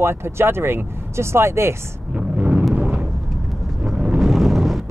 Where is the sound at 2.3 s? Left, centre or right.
Right.